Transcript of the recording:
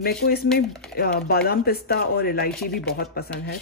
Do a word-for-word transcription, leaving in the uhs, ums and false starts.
मेरे को इसमें बादाम, पिस्ता और इलायची भी बहुत पसंद है।